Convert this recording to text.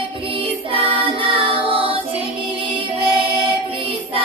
Пристанало, че ми ли бе.